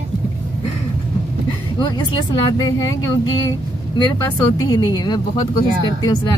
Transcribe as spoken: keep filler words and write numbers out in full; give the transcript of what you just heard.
वो इसलिए सुलाते हैं क्योंकि मेरे पास सोती ही नहीं है। मैं बहुत कोशिश करती हूँ सुलाने।